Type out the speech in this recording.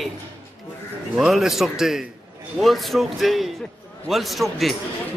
World Stroke Day. World Stroke Day. World Stroke Day.